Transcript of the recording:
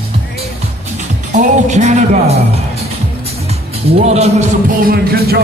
Oh, Canada. Well done, Mr. Pullman. Good job.